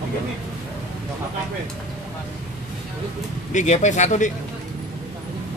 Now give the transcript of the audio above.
Di GP 1 di.